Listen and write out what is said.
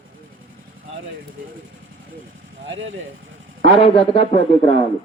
ఆరో జతగా పోటీకి రావాలి.